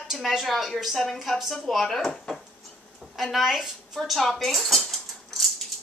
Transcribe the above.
To measure out your 7 cups of water, a knife for chopping.